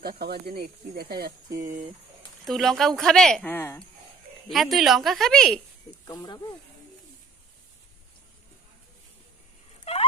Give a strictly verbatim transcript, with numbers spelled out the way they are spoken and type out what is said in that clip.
খাবার জন্য একটি দেখা যাচ্ছে। তুই লঙ্কা উখাবে? হ্যাঁ। হ্যাঁ, তুই লঙ্কা খাবি? কামড়াবে।